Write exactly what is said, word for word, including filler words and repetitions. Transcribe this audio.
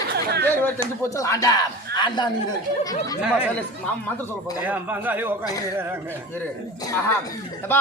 பேர் வேறு தெரிஞ்சு போச்சு. ஆண்டா ஆண்டா நீ சும்மா சைலன்ஸ். மா- மந்திரம் சொல்ல போறேன். என் பங்காளி உக்காந்துக்கிறாங்க. இரு. ஆஹா, எப்பா.